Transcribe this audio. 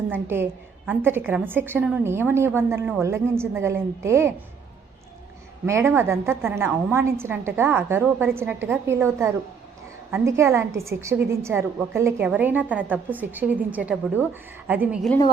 అంటే అంతటి క్రమశిక్షణను, నియమ నిబంధనలను ఉల్లంఘించగలంటే మేడం అదంతా తనని అవమానించినట్టుగా, అగౌరవపరిచినట్టుగా ఫీల్ అవుతారు. అందుకే అలాంటి శిక్ష విధించారు. ఒకళ్ళకి ఎవరైనా తన తప్పు శిక్ష విధించేటప్పుడు అది మిగిలిన.